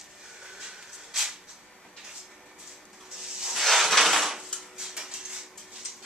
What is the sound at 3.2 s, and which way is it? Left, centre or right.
Hiss, centre.